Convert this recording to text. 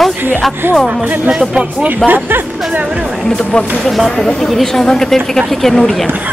Όχι, ακούω όμως. Με το που ακούω μπαπ, με το που ακούσω μπαπ, εγώ θα γυρίσω να δω αν κατέβηκε κάποια καινούρια.